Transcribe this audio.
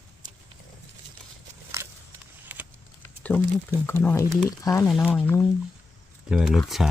จุ่มเห็ดผึ้งเขาน้อยอีหลี ขาน้อยๆ นึง แต่ว่ารสชา